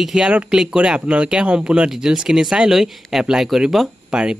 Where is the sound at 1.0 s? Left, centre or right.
Right.